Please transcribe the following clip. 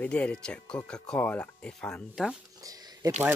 Vedere c'è Coca-Cola e Fanta. E poi